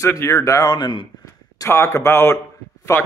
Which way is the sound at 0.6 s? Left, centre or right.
Left.